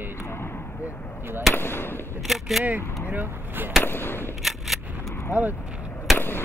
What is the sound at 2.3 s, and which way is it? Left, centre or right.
Single-lens reflex camera, centre.